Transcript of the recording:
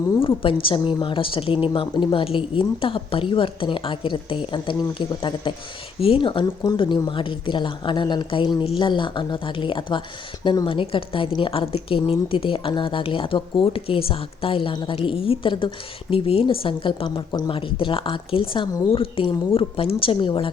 ಮೂರು ಪಂಚಮಿ ಮಾಡೋಷ್ಟರಲ್ಲಿ ನಿಮ್ಮಲ್ಲಿ ಎಂತಹ ಪರಿವರ್ತನೆ ಆಗಿರುತ್ತೆ ಅಂತ ನಿಮಗೆ ಗೊತ್ತಾಗುತ್ತೆ. ಏನು ಅಂದ್ಕೊಂಡು ನೀವು ಮಾಡಿರ್ತೀರಲ್ಲ, ಹಣ ನನ್ನ ಕೈಯಲ್ಲಿ ನಿಲ್ಲಲ್ಲ ಅನ್ನೋದಾಗಲಿ, ಅಥವಾ ನಾನು ಮನೆ ಕಟ್ತಾ ಇದ್ದೀನಿ ಅರ್ಧಕ್ಕೆ ನಿಂತಿದೆ ಅನ್ನೋದಾಗಲಿ, ಅಥವಾ ಕೋರ್ಟ್ ಕೇಸ್ ಆಗ್ತಾ ಇಲ್ಲ ಅನ್ನೋದಾಗಲಿ, ಈ ಥರದ್ದು ನೀವೇನು ಸಂಕಲ್ಪ ಮಾಡ್ಕೊಂಡು ಮಾಡಿರ್ತೀರಲ್ಲ, ಆ ಕೆಲಸ ಮೂರು ಪಂಚಮಿ ಒಳಗಡೆ.